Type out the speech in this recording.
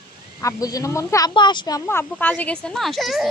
আব্বুর জন্য মন খারাপ। আব্বু আসবে আম্মু, আব্বু কাজে গেছে না, আসতেছে।